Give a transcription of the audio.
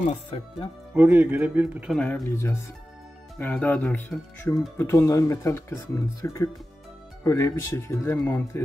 Bulamazsak da oraya göre bir buton ayarlayacağız. Yani daha doğrusu şu butonların metal kısmını söküp oraya bir şekilde monte.